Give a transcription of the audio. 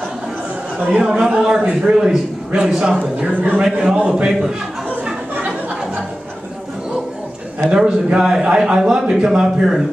So, you know, Meadowlark is really, really something. You're making all the papers. And there was a guy, I love to come up here and